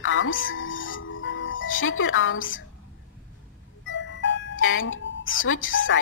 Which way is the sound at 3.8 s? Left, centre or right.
Left.